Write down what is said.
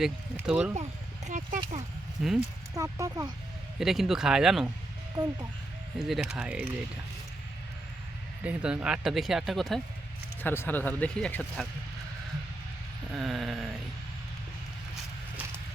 এত বড়। হুম, এটা কিন্তু খায় জানো? কোনটা? এই যে এটা খায়, এই যে এটা, এটা কিন্তু আটটা দেখি, আটটা কোথায়? ছাড়ো ছাড়ো ছাড়ো, দেখি একসাথে থাকো। এই।